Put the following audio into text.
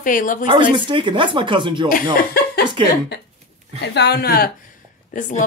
A lovely I was mistaken. That's my cousin Joel. No, just kidding. I found this lovely.